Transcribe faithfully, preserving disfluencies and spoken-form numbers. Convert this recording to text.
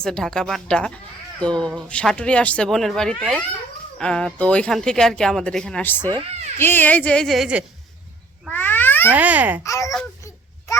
ঢাকা বাড্ডা, তো সাটুরি আসছে বোনের বাড়িতে, তো ওইখান থেকে আর কি আমাদের এখানে আসছে। কি এই যে এই যে এই যে, হ্যাঁ।